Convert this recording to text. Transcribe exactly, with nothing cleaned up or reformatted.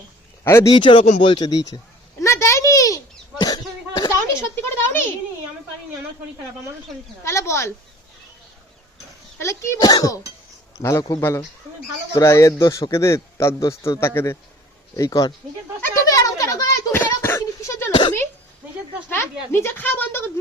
আরে দিয়েছে, ওরকম বলছে, দিয়েছে। না দেয়নি, তুমি দাওনি, সত্যি করে দাওনি? আমি পারিনি, আমার শরীর খারাপ, আমারও শরীর খারাপ। তাহলে বল, তাহলে কি বলবো? ভালো, খুব ভালো। তোরা এর দোষ ওকে দে, তার দোষ তো তাকে দে, এই কর। নিজের দোষ। তুমি এরকম কেন গো? তুমি এরকম কিসের জন্য তুমি? নিজের দোষ। হ্যাঁ, নিজে খাওয়া বন্ধ।